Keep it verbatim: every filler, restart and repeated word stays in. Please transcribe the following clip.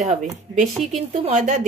হবে, বেশি কিন্তু ময়দা।